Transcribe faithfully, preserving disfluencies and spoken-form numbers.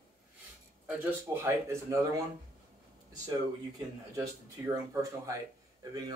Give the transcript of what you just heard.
Adjustable height is another one, so you can adjust it to your own personal height, depending.